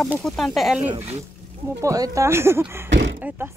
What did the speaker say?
Hutan teh Eli. Mupo eta. Eta.